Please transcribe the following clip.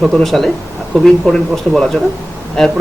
সালে। খুবই ইম্পর্টেন্ট প্রশ্ন বলা চলে। এরপর।